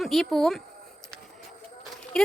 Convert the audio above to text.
ഈ പൂവും. ഇത്.